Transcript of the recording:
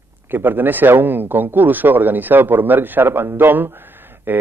Que pertenece a un concurso organizado por Merck Sharp and Dohme.